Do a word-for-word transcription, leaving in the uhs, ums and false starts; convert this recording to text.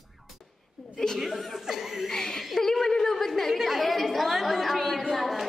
Dali, malulubad na. One, two, three, go.